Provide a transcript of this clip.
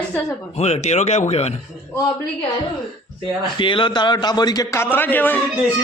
હું ટેરો ક્યાં કહેવાનું? ઓબલી કહેવાય. પેલો તારો ટાબરી કે કાતરા કહેવાય. દેશી.